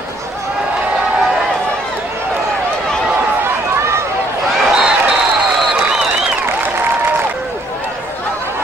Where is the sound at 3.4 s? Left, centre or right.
Right.